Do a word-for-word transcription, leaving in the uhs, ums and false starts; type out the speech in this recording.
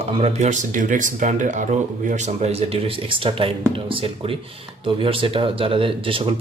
আমরা ভিউয়ার্স ডিউরেক্স ব্র্যান্ডের আরও ভিউয়ার্স আমরা এই যে ডিউরেক্স এক্সট্রা টাইমটাও সেল করি। তো ভিউয়ার্স, এটা যারা যে সকল।